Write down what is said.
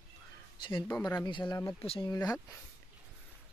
So yun po, maraming salamat po sa inyong lahat.